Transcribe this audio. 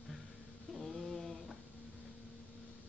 Oh.